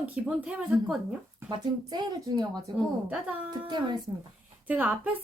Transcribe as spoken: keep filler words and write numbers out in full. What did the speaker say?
기본템을 샀거든요. 마침 세일 중이어가지고 어, 짜잔. 득템을 했습니다. 제가 앞에.